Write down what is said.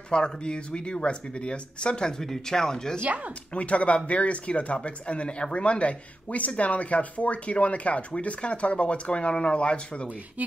Product reviews, we do recipe videos, sometimes we do challenges. Yeah. And we talk about various keto topics, and then every Monday, we sit down on the couch for Keto on the Couch. We just kind of talk about what's going on in our lives for the week. You